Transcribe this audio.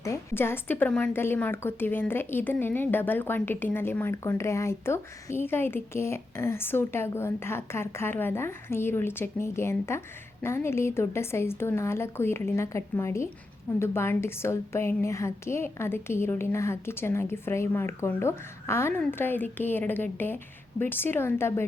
ಜಾಸ್ತಿ ಪ್ರಮಾಣದಲ್ಲಿ ಮಾಡ್ಕೋತೀವಿ ಅಂದರೆ ಇದನ್ನೇ ಡಬಲ್ ಕ್ವಾಂಟಿಟಿನಲ್ಲಿ ಮಾಡಿಕೊಂಡ್ರೆ ಆಯಿತು. ಈಗ ಇದಕ್ಕೆ ಸೂಟ್ ಆಗುವಂತಹ ಖಾರ ಖಾರವಾದ ಈರುಳ್ಳಿ ಚಟ್ನಿಗೆ ಅಂತ ನಾನಿಲ್ಲಿ ದೊಡ್ಡ ಸೈಜ್ದು 4 ಈರುಳ್ಳಿನ ಕಟ್ ಮಾಡಿ ಒಂದು ಬಾಣಲಿಗೆ ಸ್ವಲ್ಪ ಎಣ್ಣೆ ಹಾಕಿ ಅದಕ್ಕೆ ಈರುಳ್ಳಿನ ಹಾಕಿ ಚೆನ್ನಾಗಿ ಫ್ರೈ ಮಾಡಿಕೊಂಡು ಆ ನಂತರ ಇದಕ್ಕೆ 2 ಗಡ್ಡೆ ಬಿಡಿಸಿರೋವಂಥ.